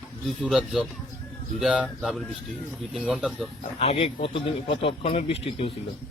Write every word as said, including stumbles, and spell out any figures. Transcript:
দুই চূড়ার জল, দুইটা ডাবের বৃষ্টি, দুই তিন ঘন্টার জল। আর আগে কতদিন কতক্ষণের বৃষ্টিতেও ছিল?